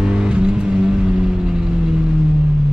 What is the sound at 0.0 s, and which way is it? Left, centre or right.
Vehicle, right.